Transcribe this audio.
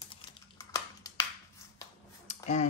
And